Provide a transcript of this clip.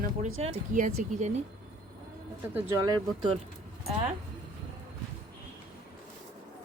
পড়েছে, কি আছে কি জানি, একটা তো জলের বোতল। হ্যাঁ।